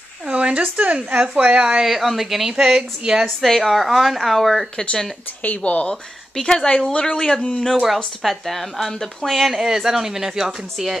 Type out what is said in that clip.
Oh, and just an FYI on the guinea pigs, yes, they are on our kitchen table because I literally have nowhere else to pet them. The plan is, I don't even know if y'all can see it.